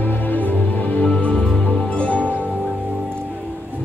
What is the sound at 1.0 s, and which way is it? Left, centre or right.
Music, left.